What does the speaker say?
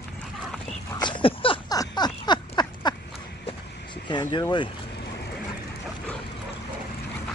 She can't get away.